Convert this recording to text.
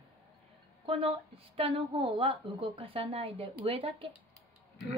この下の方は動かさないで上だけ。